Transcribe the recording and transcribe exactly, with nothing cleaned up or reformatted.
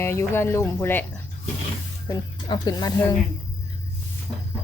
อยู่เพื่อนลุ่มพู้นแหละ เพิ่นเอาขึ้นมาเทิง